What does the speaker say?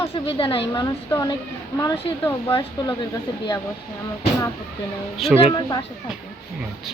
অসুবিধা নাই, মানুষ তো অনেক মানুষই তো বয়স্ক লোকের কাছে বিয়া বসে, আমার কোনো আপত্তি নেই যদি আমার পাশে থাকে। আচ্ছা।